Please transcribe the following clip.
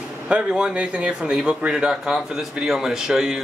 Hi everyone, Nathan here from the ebookreader.com. For this video I'm going to show you